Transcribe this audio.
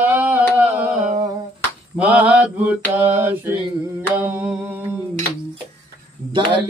महद्भुतशृङ्गम्।